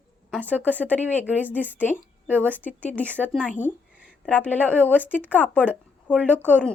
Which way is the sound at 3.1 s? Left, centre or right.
Centre.